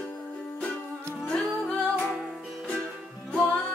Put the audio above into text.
Louisville.